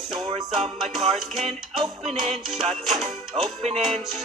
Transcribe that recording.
Doors on my cars can open and shut, open and shut.